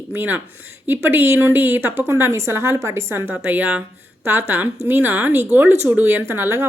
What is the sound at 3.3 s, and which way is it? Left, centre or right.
A woman's voice, right.